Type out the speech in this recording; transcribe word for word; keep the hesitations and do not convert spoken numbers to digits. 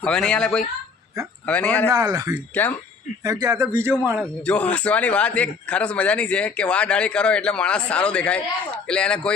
હવે નહીં હાલે કોઈ? હવે નહીં હાલે? ના હાલે. કેમ? એમ કે આ તો બીજો માણસ છે. જો, હસવાની વાત એક ખરસ મજાની છે કે વાળ ડાળી કરો એટલે માણસ સારો દેખાય, એટલે એને કોઈ.